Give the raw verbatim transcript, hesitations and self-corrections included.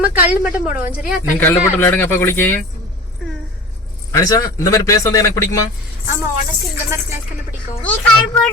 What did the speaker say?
நம்ம கல் மட்டும் போடுவோம், சரியா? நீங்க கல்லு போட்டு விளையாடுங்க, அப்பா குளிக்க. அனிஷா, இந்த மாதிரி பிளேஸ் வந்து எனக்கு பிடிக்குமா? ஆமா, உனக்கு இந்த மாதிரி பிளேஸ் பண்ண பிடிக்கும்.